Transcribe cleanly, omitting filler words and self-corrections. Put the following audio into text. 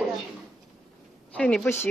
所以你不习。